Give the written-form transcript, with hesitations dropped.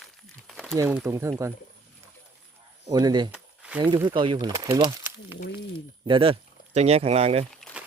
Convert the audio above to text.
แยงเบิ่งตรงเทิงก่อน โอ้ นั่นเด้ ยังอยู่คือเก่าอยู่พุ่น เห็นบ่ โอ้ย เดี๋ยวเด้อ จะแยงข้างล่างเด้อ